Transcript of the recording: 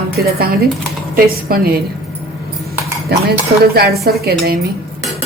आमटीला चांगली टेस्ट पण येईल. त्यामुळे थोडं जाडसर केलं आहे मी.